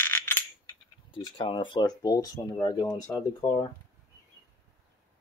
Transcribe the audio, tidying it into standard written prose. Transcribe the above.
These counterflush bolts whenever I go inside the car.